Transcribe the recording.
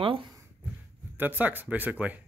Well, that sucks, basically.